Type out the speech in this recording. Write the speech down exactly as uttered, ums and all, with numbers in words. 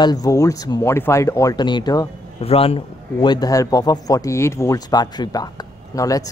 twelve volts modified alternator run with the help of a forty-eight volts battery pack. Now let's